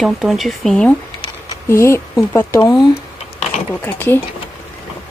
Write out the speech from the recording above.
Que é um tom de vinho. E um batom, deixa eu colocar aqui.